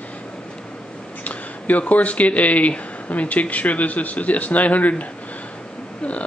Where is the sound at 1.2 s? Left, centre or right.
Left.